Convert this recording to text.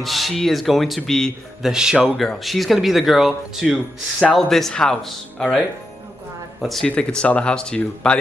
She is going to be the showgirl. She's going to be the girl to sell this house, all right? Oh God. Let's see if they could sell the house to you by the